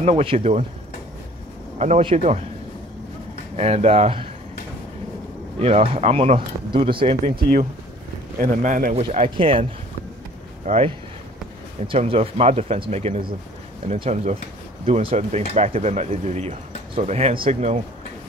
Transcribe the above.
Know what you're doing. I know what you're doing. And, you know, I'm going to do the same thing to you in a manner in which I can, all right? In terms of my defense mechanism and in terms of doing certain things back to them that they do to you. So the hand signal.